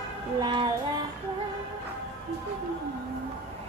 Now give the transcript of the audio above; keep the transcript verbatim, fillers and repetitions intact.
La la la.